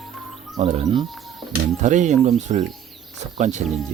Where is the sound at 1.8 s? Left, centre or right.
Right.